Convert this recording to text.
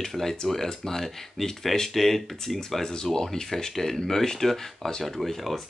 Vielleicht so erstmal nicht feststellt, beziehungsweise so auch nicht feststellen möchte, was ja durchaus